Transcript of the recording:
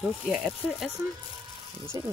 Dürft ihr Äpfel essen?